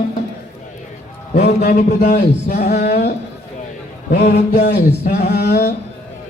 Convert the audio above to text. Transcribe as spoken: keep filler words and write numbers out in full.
ఓం కామప్రదాయ స్వాహ. ఓం వంద్యాయ స్వాహ.